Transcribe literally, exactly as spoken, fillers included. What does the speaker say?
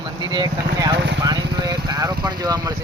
મંદિરે એક તમને આવું પાણીનું એક આરો પણ જોવા મળશે.